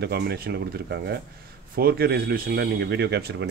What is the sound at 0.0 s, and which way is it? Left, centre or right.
Speech, right.